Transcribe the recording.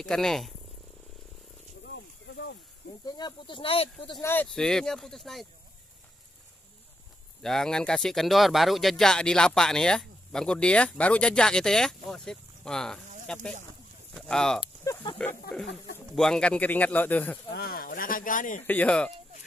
Ikan nih. Intinya putus naik, putus naik. Sip. Intinya putus naik. Jangan kasih kendor, baru jejak di lapak nih ya. Bang Kurdi ya, baru jejak gitu ya. Oh, sip. Wah. Capek. Oh. Buangkan keringat lo tuh. Nah, olahraga nih. Yo.